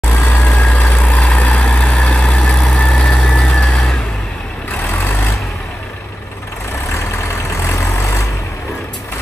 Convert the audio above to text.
(no speech)